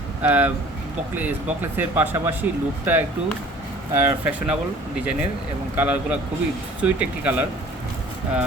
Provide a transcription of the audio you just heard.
বকলেসের পাশাপাশি লুকটা একটু ফ্যাশনেবল ডিজাইনের এবং কালারগুলো খুবই সুইট একটি কালার।